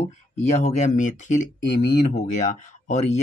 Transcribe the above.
यह हो गया मेथिल एमीन हो गया, और